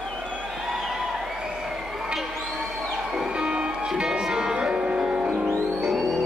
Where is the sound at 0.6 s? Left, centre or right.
Centre.